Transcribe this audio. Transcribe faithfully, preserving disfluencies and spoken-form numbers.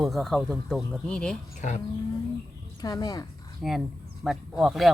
ก็เข้าตรงๆกับนี่เด้ ครับ อืมค่ะแม่ แม่นบัดออกแล้ว